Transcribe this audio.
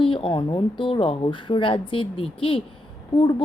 অনন্ত রহস্যরাজ্যের দিকে পূর্ব।